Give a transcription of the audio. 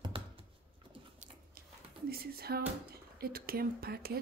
This is how it came packaged.